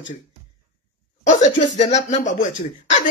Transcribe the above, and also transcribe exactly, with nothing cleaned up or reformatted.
akyire. Ɔsɛ Tracy de number bɔ akyire. Ade.